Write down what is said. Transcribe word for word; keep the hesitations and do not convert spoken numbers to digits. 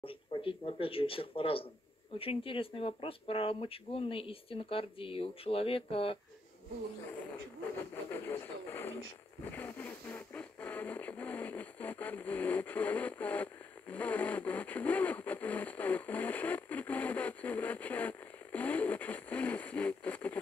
Хватить, но опять же у всех по-разному. Очень интересный вопрос про мочегонные и стенокардию. У человека было много мочегонных, потом он стал уменьшать. Очень интересный вопрос про мочегонные и стенокардию. У человека было много мочегонных, потом он стал их уменьшать по рекомендации врача, и участились, так сказать,